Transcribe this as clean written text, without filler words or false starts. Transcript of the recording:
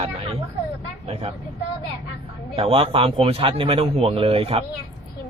ดไหน ก็คือแป้น นะครับ คอมพิวเตอร์แบบอักษร แต่ว่าความคมชัดนี่ไม่ต้องห่วงเลยครับ นี่ไงพิมพ์